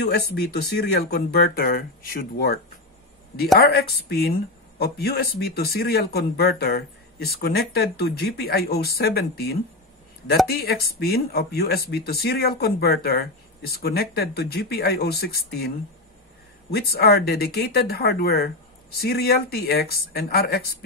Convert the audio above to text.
USB to serial converter should work. The RX pin of USB to serial converter is connected to GPIO 17. The TX pin of USB to serial converter is connected to GPIO 16, which are dedicated hardware serial TX and RX.